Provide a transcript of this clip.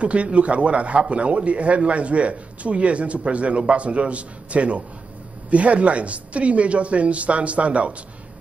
Quickly look at what had happened and what the headlines were 2 years into President Obasanjo's tenure. The headlines, three major things stand out.